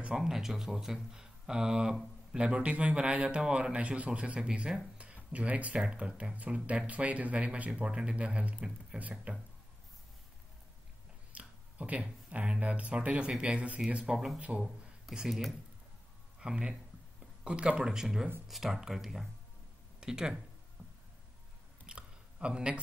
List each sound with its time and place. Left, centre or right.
0.1 s speech: centre; by 9.3 s right
11.3 s speech: right
14.1 s speech: centre
21.8 s a sound: centre